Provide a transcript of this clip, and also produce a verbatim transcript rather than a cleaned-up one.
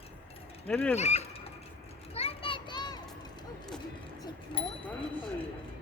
Nereye mi? Ben de de çekiyor. Ben mi?